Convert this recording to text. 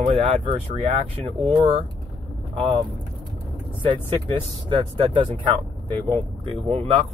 With adverse reaction or said sickness, that doesn't count. They will not.